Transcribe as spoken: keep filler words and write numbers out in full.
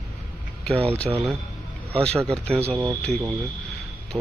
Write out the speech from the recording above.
क्या हाल चाल है? आशा करते हैं सब आप ठीक होंगे। तो।